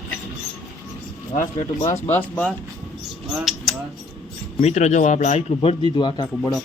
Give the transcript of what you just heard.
બસ બેટું, બસ બસ બસ બસ બસ. મિત્રો, જો આપણે આટલું ભરી દીધું આખું આખું બરફ.